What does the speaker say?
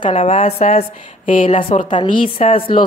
Calabazas, las hortalizas, los